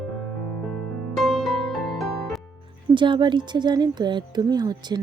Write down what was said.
যাবার ইচ্ছে জানেন তো একদমই হচ্ছে।